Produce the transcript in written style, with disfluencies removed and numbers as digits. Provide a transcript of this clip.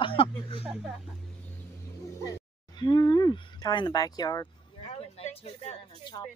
Probably in the backyard. You reckon they took her in a chopper?